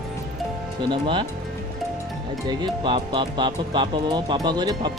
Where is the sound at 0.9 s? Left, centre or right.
Centre.